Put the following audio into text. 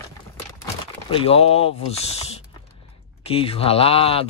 Comprei ovos, queijo ralado.